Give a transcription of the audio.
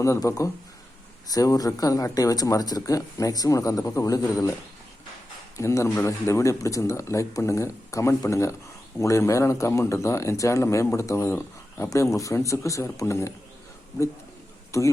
வந்து அந்த பக்கம் செவுரு இருக்குது, அதில் அட்டையை வச்சு மறைச்சிருக்கு. மேக்ஸிமம் உனக்கு அந்த பக்கம் விழுகிறது இல்லை. எந்த நண்பர்களே, இந்த வீடியோ பிடிச்சிருந்தா லைக் பண்ணுங்கள், கமெண்ட் பண்ணுங்கள். உங்களுடைய மேலான கமெண்ட்டு தான் என் சேனலை மேம்படுத்த உதவும். அப்படியே உங்கள் ஃப்ரெண்ட்ஸுக்கு ஷேர் பண்ணுங்கள். அப்படியே துகில்.